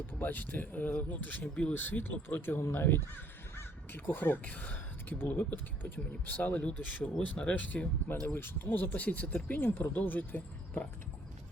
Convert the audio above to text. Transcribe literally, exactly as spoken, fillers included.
Побачити е, внутрішнє біле світло протягом навіть кількох років. Такі були випадки, потім мені писали люди, що ось нарешті в мене вийшло. Тому запасіться терпінням, продовжуйте практику.